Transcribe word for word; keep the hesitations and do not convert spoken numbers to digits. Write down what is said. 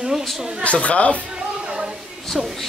Heel soms. Is dat gaaf? Soms.